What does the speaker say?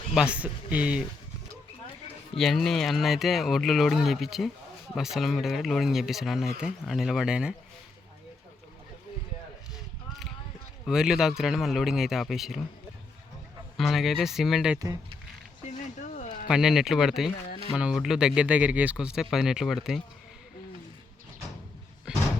Bus ఇవన్నీ అన్న అయితే ఒడ్లు లోడింగ్ చేయించి బస్తాల మీద లోడింగ్ చేపిస్తాడు అన్న అయితే. ఆ నిలబడి ఆయన వైర్లు తాగుతారని మన లోడింగ్ అయితే ఆపేసారు. మనకైతే సిమెంట్ అయితే 12 నెట్లు పడతాయి. మనం ఒడ్లు దగ్గర దగ్గరికి వేసుకొస్తే 10 నెట్లు పడతాయి.